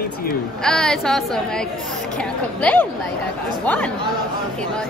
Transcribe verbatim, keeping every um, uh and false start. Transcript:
To you? Uh, it's awesome. I can't complain. Like, I got one. Came out.